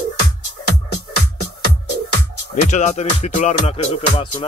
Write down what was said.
Niciodată nici titularul n-a crezut că va suna.